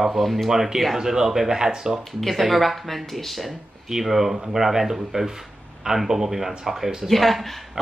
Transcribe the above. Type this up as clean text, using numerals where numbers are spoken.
Of them, you want to give us a little bit of a heads up. Give them a recommendation. Either I'm going to have end up with both and Bumblebee Man tacos as well.